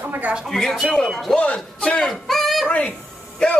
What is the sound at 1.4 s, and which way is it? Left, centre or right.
Speech, left.